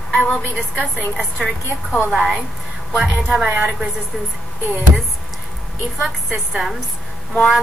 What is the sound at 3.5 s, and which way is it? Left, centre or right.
Speech, right.